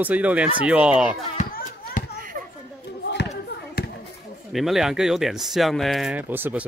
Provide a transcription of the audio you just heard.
是一六年级哦。你们两个有点像呢，不是不是。